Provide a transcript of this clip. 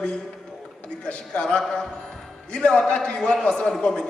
Nikashika haraka. Ile wakati wale wasee walikuwa.